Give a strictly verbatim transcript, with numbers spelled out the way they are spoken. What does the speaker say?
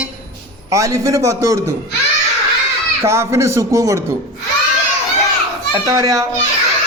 അലിഫിന് പത്ത് കൊടുത്തു, കാഫിന് സുക്കൂൻ കൊടുത്തു. എത്ര പറയാ?